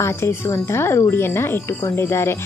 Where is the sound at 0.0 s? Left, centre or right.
Left.